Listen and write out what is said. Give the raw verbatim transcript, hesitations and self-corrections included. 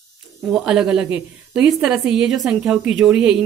वो अलग अलग है। तो इस तरह से ये जो संख्याओं की जोड़ी है।